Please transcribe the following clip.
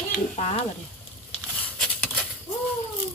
ปูปลาบัดนี้